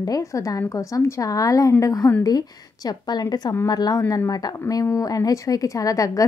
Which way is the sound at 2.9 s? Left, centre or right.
Left.